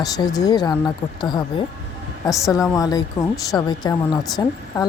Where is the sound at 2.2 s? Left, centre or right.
Centre.